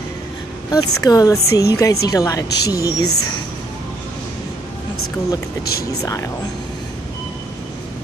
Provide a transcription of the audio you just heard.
Let's go, let's see, you guys eat a lot of cheese. Let's go look at the cheese aisle.